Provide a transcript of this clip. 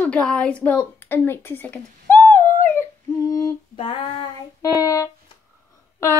So guys, well, in like 2 seconds. Bye! Bye.